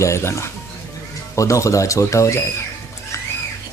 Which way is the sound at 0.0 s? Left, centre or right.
Left.